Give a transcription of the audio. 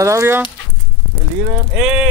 Davia, el líder.